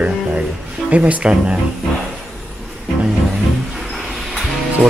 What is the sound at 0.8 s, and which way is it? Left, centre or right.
Speech, right.